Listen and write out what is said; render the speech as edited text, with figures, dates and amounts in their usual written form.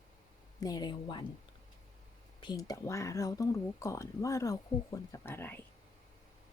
ในเร็ววัน เพียงแต่ว่าเราต้องรู้ก่อนว่าเราคู่ควรกับอะไร